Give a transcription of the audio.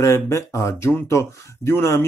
Ha aggiunto, di una